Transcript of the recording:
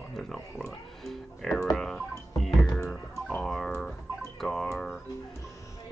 There's no four letter. Era, ear, R, gar.